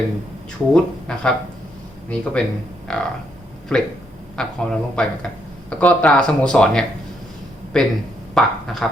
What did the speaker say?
เป็นชูดนะครับ นี่ก็เป็น flex อัดความร้อนลงไปเหมือนกัน แล้วก็ตราสโมสรเนี่ย เป็นปักนะครับ